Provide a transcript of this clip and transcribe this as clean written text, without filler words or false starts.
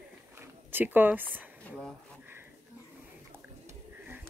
Chicos. Hola.